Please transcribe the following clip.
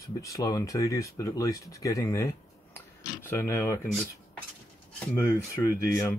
It's a bit slow and tedious, but at least it's getting there. So now I can just move through the